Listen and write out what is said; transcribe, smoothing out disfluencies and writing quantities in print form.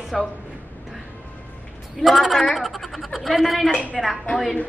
Salt. Ilan Water. Ilan na lang natitira? Oil.